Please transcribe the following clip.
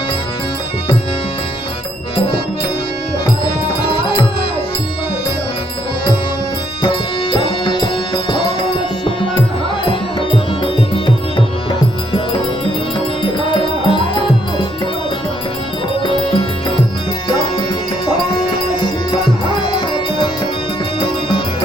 Shiv.